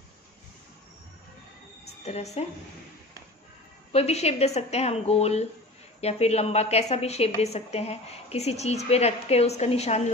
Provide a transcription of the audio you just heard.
इस तरह से कोई भी शेप दे सकते हैं हम, गोल या फिर लंबा, कैसा भी शेप दे सकते हैं। किसी चीज़ पे रख के उसका निशान।